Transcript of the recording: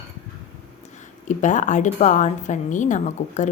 இப்போ அடுப்பை ஆன் பண்ணி நம்ம குக்கர்.